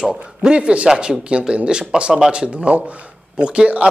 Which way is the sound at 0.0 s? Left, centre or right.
Centre.